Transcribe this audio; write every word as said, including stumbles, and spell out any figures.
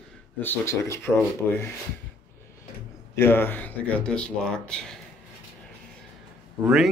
This looks like it's probably, yeah, they got this locked. Ring.